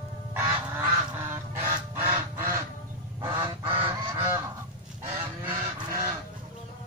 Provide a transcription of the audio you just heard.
(no speech)